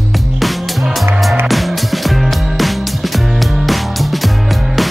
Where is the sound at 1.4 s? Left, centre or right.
Centre.